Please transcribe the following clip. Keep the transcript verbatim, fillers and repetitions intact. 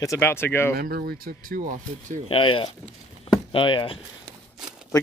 It's about to go. Remember, we took two off it too. Oh yeah. Oh yeah.